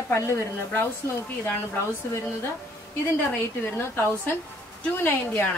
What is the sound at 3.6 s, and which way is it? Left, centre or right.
Speech, left.